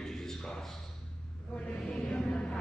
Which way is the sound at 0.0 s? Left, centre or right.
Centre.